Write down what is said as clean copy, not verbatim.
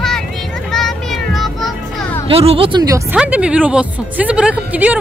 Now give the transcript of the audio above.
Değilim, ben bir robotum. Ya robotum diyor. Sen de mi bir robotsun? Sizi bırakıp gidiyorum.